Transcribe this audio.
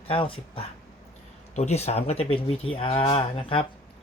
90 บาท ตัวที่ 3 ก็จะเป็น VTR นะครับ